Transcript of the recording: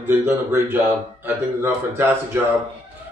They've done a great job. I think they've done a fantastic job.